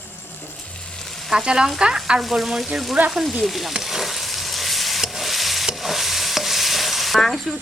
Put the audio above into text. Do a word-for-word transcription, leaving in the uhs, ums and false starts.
কাঁচা লঙ্কা আর গোলমরিচের গুঁড়ো এখন দিয়ে দিলাম। মাংস।